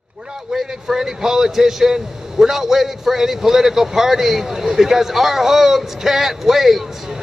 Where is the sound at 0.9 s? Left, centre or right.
Centre.